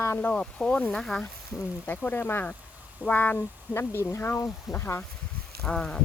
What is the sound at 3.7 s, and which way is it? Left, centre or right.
Speech, left.